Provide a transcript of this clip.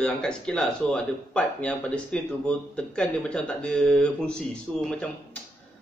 Angkat sikit lah. So ada part yang pada screen tu bro tekan dia macam tak ada fungsi. So macam.